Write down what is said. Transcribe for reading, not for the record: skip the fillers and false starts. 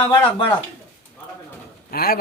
বাড়াক বাড়াক। হ্যাঁ।